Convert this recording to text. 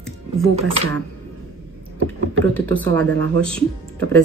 Vou passar protetor solar da La Roche. Tô